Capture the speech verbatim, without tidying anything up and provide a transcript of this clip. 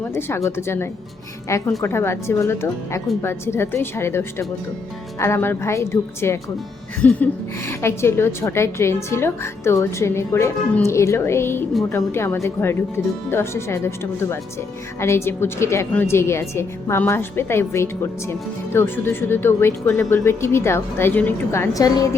তোমাদের স্বাগত জানাই। এখন কটা বাজছে বলো তো? এখন বাজছে রাত ওই সাড়ে দশটা মতো। আর আমার ভাই ঢুকছে এখন। অ্যাকচুয়ালি ও ছটায় ট্রেন ছিল, তো ট্রেনে করে এলো। এই মোটামুটি আমাদের ঘরে ঢুকতে ঢুকতে দশটা সাড়ে দশটা মতো বাজছে। আর এই যে পুচকিটা এখনও জেগে আছে, মামা আসবে তাই ওয়েট করছে। তো শুধু শুধু তো ওয়েট করলে বলবে টিভি দাও, তাই জন্য একটু গান চালিয়ে।